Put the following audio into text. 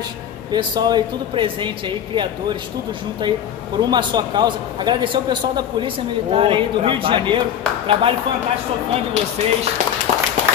Pessoal aí, tudo presente aí, criadores, tudo junto aí por uma só causa. Agradecer o pessoal da Polícia Militar aí do Rio de Janeiro. Trabalho fantástico, sou fã de vocês.